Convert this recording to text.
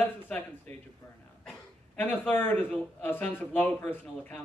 That's the second stage of burnout. And the third is a sense of low personal accountability.